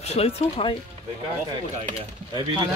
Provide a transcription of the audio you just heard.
Sleutel, hi. WK kijken. Hebben jullie